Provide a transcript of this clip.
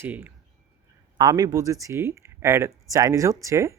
আমি বুঝেছি এর চাইনিজ হচ্ছে।